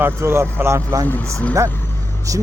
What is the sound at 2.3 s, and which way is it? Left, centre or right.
Speech, right.